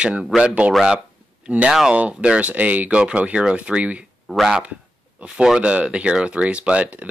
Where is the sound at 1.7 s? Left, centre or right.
Centre.